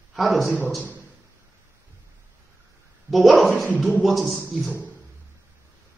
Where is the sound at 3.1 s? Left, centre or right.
Centre.